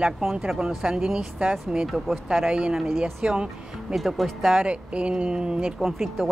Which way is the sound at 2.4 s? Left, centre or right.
Right.